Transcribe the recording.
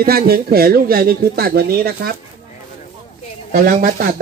ท่านเห็นแขวนลูกใหญ่นี่คือตัดวันนี้นะครับ กำลังมาตัด